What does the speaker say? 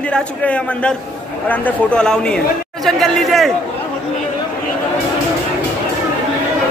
मंदिर आ चुके हैं हम अंदर, और अंदर फोटो अलाउ नहीं है। दर्शन कर लीजिए।